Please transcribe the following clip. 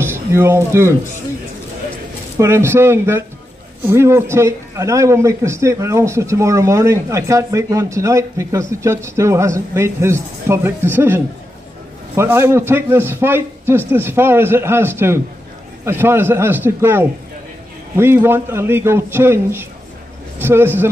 You all do. But I'm saying that we will take, and I will make a statement also tomorrow morning. I can't make one tonight because the judge still hasn't made his public decision. But I will take this fight just as far as it has to, as far as it has to go. We want a legal change. So this is a